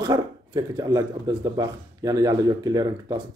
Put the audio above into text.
Xar fekk ci Alaaji Abdou Aziz Dabakh, yal na Yàlla yokki leeram tas.